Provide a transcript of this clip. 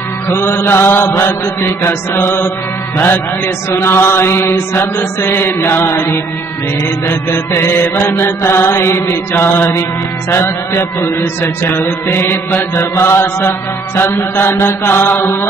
खोला भक्ति का स्रोत, भक्ति सुनाई सबसे न्यारी। वेद गते वनताई विचारी, सत्य पुरुष चलते पदवासा। संतन काहू।